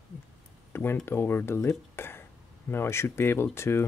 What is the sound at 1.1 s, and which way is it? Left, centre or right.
Speech, left.